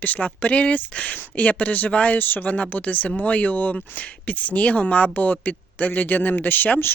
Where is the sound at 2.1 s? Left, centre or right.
Left.